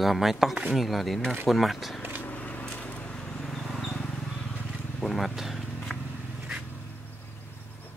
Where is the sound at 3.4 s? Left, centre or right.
Centre.